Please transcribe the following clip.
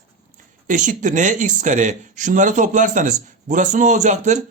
Eşittir neye? X kareye. Şunları toplarsanız burası ne olacaktır?